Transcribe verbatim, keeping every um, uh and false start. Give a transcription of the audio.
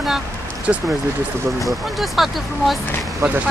Ce spuneți de gestul domnilor? Un gest foarte frumos. V-ați